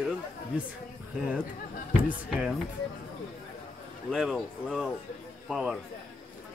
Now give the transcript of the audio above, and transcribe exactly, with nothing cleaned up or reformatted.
With head, with hand, level, level, power.